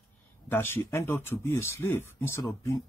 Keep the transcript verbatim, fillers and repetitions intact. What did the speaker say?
That she ended up to be a slave instead of being.